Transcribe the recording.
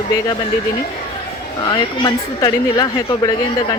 ಬೇಗ ಬಂದಿದ್ದೀನಿ. ಯಾಕೋ ಮನಸ್ಸು ತಡೀನಿಲ್ಲ. ಯಾಕೋ ಬೆಳಗ್ಗೆಯಿಂದ.